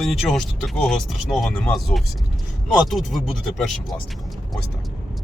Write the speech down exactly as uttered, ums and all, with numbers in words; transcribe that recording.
Нічого ж тут такого страшного нема зовсім. Ну а тут ви будете першим власником. Ось так.